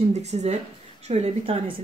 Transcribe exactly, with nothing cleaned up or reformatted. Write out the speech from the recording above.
Şimdi size şöyle bir tanesini.